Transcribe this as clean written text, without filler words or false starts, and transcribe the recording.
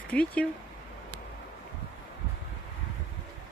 Квітів.